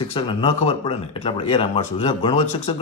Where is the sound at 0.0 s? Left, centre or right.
Centre.